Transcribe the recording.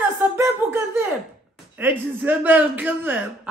صباب وكذاب. انت سبب كذاب.